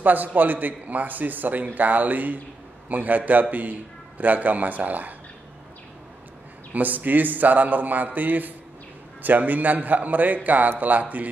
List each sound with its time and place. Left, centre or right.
0.0 s a man's voice: right
6.7 s a man's voice: right